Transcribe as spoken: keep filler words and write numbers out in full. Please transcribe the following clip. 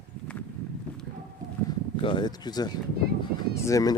Gayet güzel. Zemini.